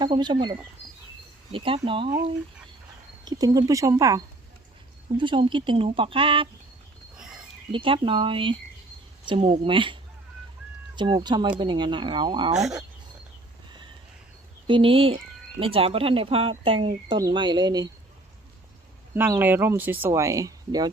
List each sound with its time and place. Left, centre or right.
0.0 s speech: centre
1.5 s speech: right
3.2 s speech: centre
7.7 s speech: right
12.5 s speech: centre
14.7 s speech: right
19.1 s speech: centre